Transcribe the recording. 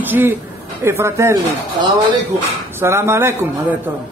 Amici e fratelli. Salam alaikum. Salam alaikum, ha detto.